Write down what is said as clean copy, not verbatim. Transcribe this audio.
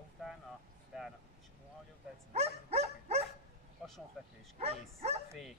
Utána beállnak a kis kóhagyó, egyszerűen hasonfekvés, kész, fék.